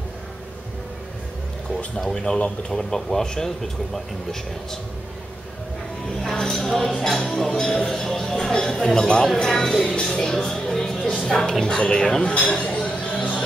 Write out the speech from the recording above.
Of course, now we're no longer talking about Welsh ales, we're talking about English ales. In the lab, Kings of Leon.